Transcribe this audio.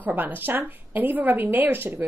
Korban Asham, and even Rabbi Meir should agree.